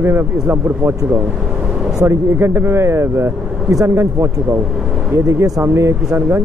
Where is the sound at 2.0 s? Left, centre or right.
Right.